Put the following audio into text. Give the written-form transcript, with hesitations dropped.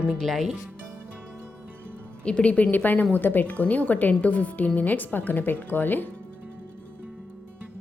మిగిలాయి. ఇప్పుడు ఈ పిండి పైన మూత పెట్టుకొని ఒక 10 to 15 minutes పక్కన పెట్టుకోవాలి.